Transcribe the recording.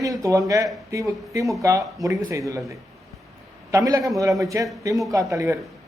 துவங்க திமுக முடிவு செய்துள்ளது. தமிழக முதலமைச்சர் திமுக தலைவர்.